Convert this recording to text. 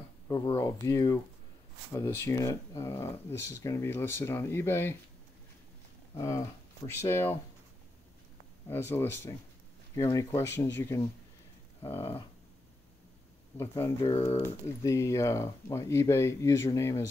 Overall view of this unit. This is going to be listed on eBay for sale as a listing. If you have any questions, you can look under the my eBay username is.